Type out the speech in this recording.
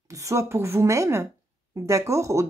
Soit pour vous-même, d'accord?